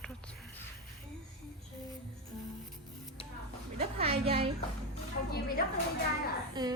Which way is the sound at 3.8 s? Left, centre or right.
Right.